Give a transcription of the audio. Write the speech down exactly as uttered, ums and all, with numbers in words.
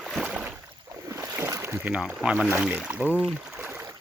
พี่น้องห้อยมันหนังเด็ดบู๊